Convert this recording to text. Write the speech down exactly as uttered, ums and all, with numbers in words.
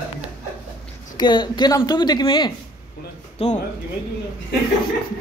के के नाम तू भी देखी मैं तू।